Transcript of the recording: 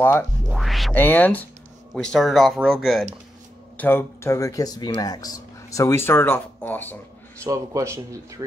Lot. And we started off real good. Togekiss VMAX. So we started off awesome. So I have a question. Is it 3?